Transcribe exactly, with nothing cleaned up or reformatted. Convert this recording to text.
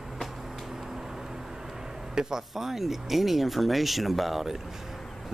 If I find any information about it,